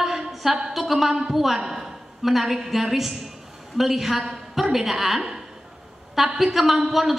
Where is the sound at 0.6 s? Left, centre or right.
Centre.